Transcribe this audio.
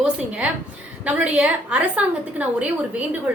யோசிங்க. நம்மளுடைய அரசாங்கத்துக்கு நான் ஒரே ஒரு வேண்டுகோள்.